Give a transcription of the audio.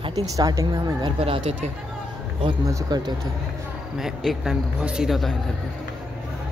Starting में हम इधर पर आते थे, बहुत मज़े करते थे। मैं एक टाइम पे बहुत सीधा था इधर पर।